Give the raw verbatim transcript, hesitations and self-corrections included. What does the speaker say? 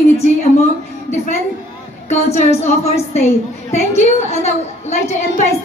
Unity among different cultures of our state. Thank you, and I would like to end by